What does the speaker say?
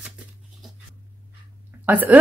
Az